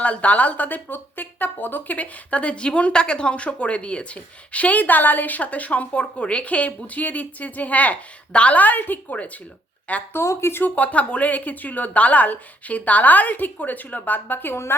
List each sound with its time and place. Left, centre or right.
0.0 s speech: left
10.1 s speech: left
10.6 s speech: left